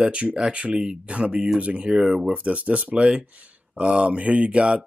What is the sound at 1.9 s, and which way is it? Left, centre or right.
Speech, centre.